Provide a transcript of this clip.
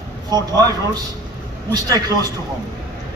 For drivers who stay close to home.